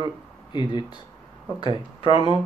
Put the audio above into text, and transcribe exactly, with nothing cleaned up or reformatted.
Edit. Ok, promo.